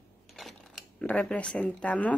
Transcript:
Representamos.